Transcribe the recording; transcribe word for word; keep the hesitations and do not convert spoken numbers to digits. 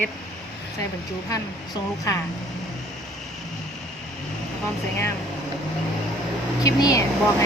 ใส่บรรจุภัณฑ์ส่งลูกค้า ความสวยงาม คลิปนี้บอกให้